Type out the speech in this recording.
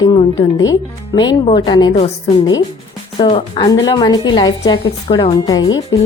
ఉంటుంది. Main boat అనేది వస్తుంది. సో అందులో మనకి లైఫ్ జాకెట్స్ కూడా ఉంటాయి.